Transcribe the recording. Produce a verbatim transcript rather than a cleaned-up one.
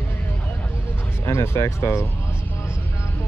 It's N S X though.